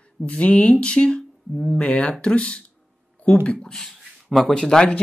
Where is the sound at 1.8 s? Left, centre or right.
Left.